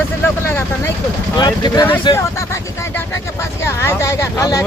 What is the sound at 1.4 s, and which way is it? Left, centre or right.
Speech, left.